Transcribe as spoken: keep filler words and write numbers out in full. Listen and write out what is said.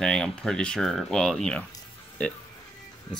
I'm pretty sure, well, you know, it, it's